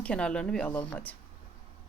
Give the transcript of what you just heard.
Kenarlarını bir alalım hadi.